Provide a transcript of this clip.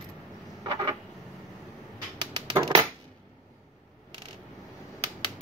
(no speech)